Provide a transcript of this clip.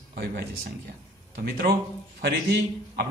અવિભાજ્ય સંખ્યા. તો મિત્રો, ફરીથી.